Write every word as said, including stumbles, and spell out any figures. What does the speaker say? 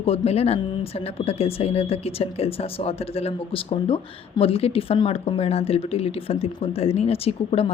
ಹೋದ್ಮೇಲೆ ನಾನು ಸಣ್ಣ ಪುಟ್ಟ ಕೆಲಸ ಏನಿರುತ್ತೆ, ಕಿಚನ್ ಕೆಲಸ, ಸೊ ಆ ಥರದ್ದೆಲ್ಲ ಮುಗಿಸ್ಕೊಂಡು ಮೊದಲಿಗೆ ಟಿಫನ್ ಮಾಡ್ಕೊಂಬೇಡ ಅಂತ ಹೇಳ್ಬಿಟ್ಟು ಇಲ್ಲಿ ಟಿಫನ್ ತಿನ್ಕೊತಾ ಇದ್ದೀನಿ. ಇನ್ನು ಚಿಕ್ಕು ಕೂಡ.